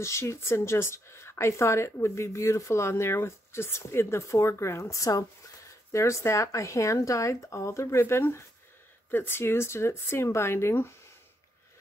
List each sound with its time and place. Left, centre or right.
0.0 s speech: left
5.9 s speech: left